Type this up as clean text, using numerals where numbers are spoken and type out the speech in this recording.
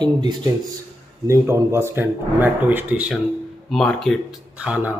Distance, New Town bus stand, metro station, market, थाना।